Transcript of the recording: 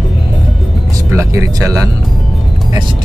Di sebelah kiri jalan SD.